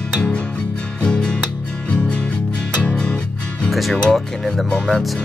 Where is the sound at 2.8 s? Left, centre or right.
Centre.